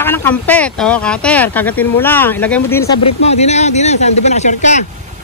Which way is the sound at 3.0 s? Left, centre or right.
Left.